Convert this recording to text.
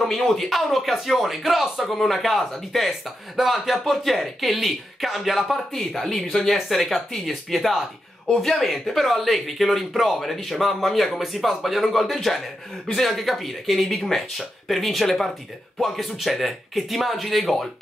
Minuti ha un'occasione grossa come una casa di testa davanti al portiere che lì cambia la partita. Lì bisogna essere cattivi e spietati, ovviamente, però Allegri che lo rimprovera e dice mamma mia come si fa a sbagliare un gol del genere, bisogna anche capire che nei big match per vincere le partite può anche succedere che ti mangi dei gol.